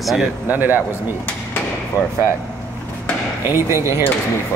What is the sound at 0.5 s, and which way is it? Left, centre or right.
Speech, right.